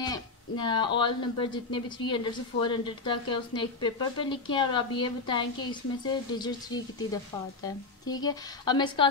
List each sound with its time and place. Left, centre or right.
0.0 s speech: centre